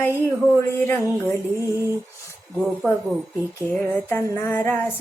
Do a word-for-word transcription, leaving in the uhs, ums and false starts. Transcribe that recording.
होळी रंगली. गोप गोपी खेळताना रास.